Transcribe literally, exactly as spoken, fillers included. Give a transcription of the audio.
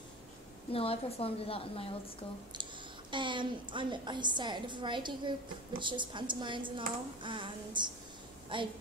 No, I performed a lot in my old school. Um, I'm, I started a variety group, which is pantomimes and all, and I.